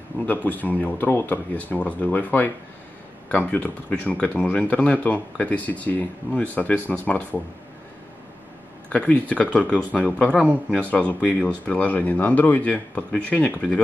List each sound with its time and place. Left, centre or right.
0.3 s speech: left
8.8 s speech: left